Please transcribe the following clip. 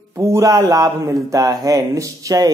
पूरा लाभ मिलता है, निश्चय।